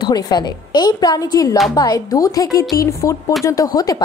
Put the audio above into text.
ধরে ফেলে। এই প্রাণীটির লম্বায় 2 থেকে 3 ফুট পর্যন্ত হতে পারে।